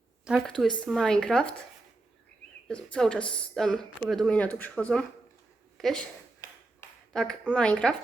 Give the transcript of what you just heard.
Tak, tu jest Minecraft. Jezu, cały czas ten powiadomienia tu przychodzą. Jakieś. Tak, Minecraft.